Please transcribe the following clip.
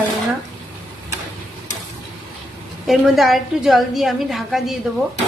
না। এর মধ্যে আরেকটু জল দিয়ে আমি ঢাকা দিয়ে দেবো।